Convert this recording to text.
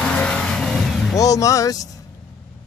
Almost.